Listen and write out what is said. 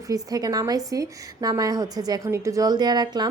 Fridge থেকে নামাইছি, নামায় হচ্ছে যে এখন একটু জল দিয়ে রাখলাম।